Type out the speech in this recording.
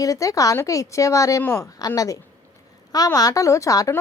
మిగిలితే కానుక ఇచ్చేవారేమో అన్నది. ఆ మాటలు చాటున.